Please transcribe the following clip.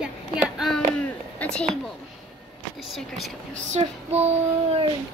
Yeah, a table. The stickers coming. Surfboard.